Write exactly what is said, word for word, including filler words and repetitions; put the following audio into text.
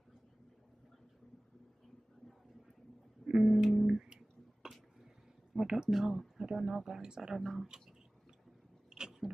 Mm, I don't know. I don't know, guys. I don't know.